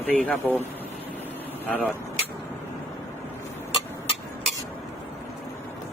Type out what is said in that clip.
ทีครับผม อร่อย